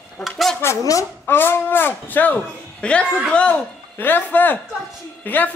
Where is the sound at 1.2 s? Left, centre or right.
Left.